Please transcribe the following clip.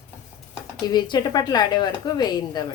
ఇవి చిటపటలాడే వరకు వేయిందాం.